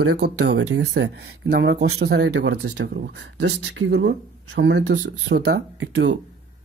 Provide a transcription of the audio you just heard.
করে করতে হবে, ঠিক আছে? কিন্তু আমরা কষ্ট ছাড়া এটা করার চেষ্টা করব। জাস্ট কি করব, সম্মানিত শ্রোতা একটু।